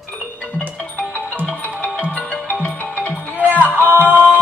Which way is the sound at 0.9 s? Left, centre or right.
Left.